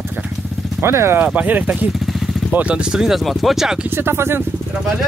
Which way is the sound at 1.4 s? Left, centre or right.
Right.